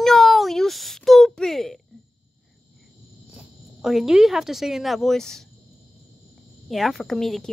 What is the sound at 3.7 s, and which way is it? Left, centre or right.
Speech, centre.